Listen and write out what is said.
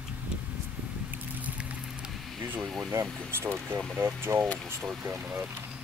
Usually when them can start coming up, jaws will start coming up.